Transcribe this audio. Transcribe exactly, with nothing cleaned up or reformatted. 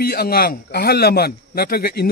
ꯑꯉꯥꯡ ꯑꯍꯜ ꯂꯃꯟ ꯅꯠꯇ꯭ꯔꯒ।